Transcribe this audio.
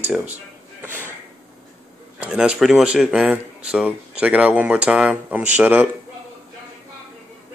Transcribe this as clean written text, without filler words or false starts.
Details. And that's pretty much it, man. So check it out one more time. I'm gonna shut up.